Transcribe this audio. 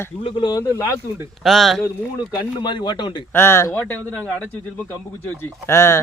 இவ்வளவுக்குள்ள வந்து லாக் உண்டு. இது ஒரு 3 கண்ணு மாதிரி ஓட்டை உண்டு. இந்த ஓட்டை வந்து நாங்க அடைச்சு வச்சிருப்போம் கம்பு குச்சி வச்சு.